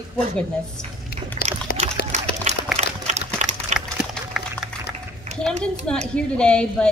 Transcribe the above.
For goodness. Camden's not here today, but